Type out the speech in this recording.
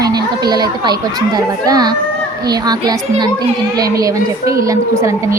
ఫైనల్గా పిల్లలు అయితే పైకి వచ్చిన తర్వాత ఆకలేస్తుందంటే ఇంక ఇంట్లో ఏమీ లేవని చెప్పి ఇల్లంతా చూసారు అంత.